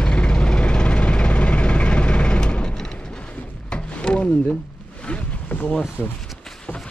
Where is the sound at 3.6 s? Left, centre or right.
Left.